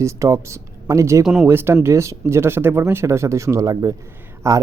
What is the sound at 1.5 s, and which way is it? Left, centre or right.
Speech, right.